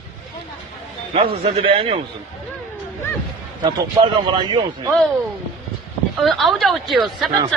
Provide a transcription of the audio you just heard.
Nasıl, sen de beğeniyor musun? Sen toplarken falan yiyor musun? Oo. Avuç avuç yiyoruz. Sepet.